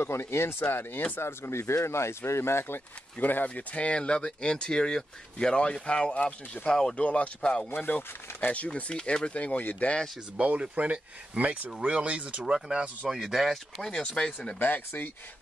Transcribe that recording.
Look on the inside. The inside is going to be very nice, very immaculate. You're going to have your tan leather interior. You got all your power options, your power door locks, your power window. As you can see, everything on your dash is boldly printed. Makes it real easy to recognize what's on your dash. Plenty of space in the back seat.